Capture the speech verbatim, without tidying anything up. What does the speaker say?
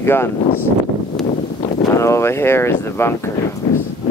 Guns. And over here is the bunker house.